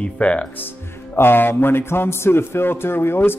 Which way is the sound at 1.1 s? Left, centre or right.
Left.